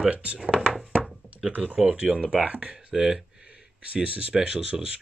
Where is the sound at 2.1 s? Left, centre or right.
Right.